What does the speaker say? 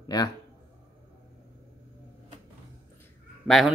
Nè. Bài hôm.